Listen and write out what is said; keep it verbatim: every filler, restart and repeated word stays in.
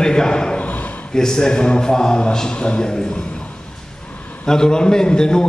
Regalo che Stefano fa alla città di Avellino. Naturalmente noi